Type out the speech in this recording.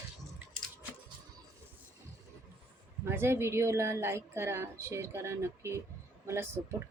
माझ्या व्हिडिओला लाईक करा, शेअर करा, नक्की मला सपोर्ट.